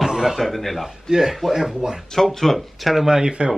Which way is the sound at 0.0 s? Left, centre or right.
Centre.